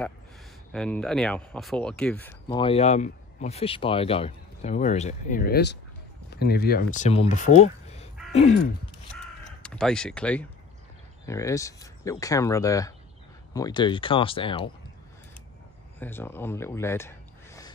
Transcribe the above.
And anyhow, I thought I'd give my my FishSpy a go. So where is it? Here it is. Any of you haven't seen one before? Basically, here it is. Little camera there. And what you do is you cast it out. There's on a little lead.